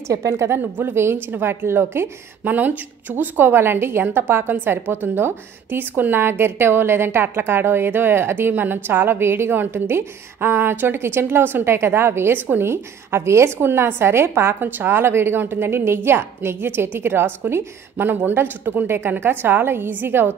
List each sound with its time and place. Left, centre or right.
0.1 s a woman's voice: right
0.6 s a woman's voice: right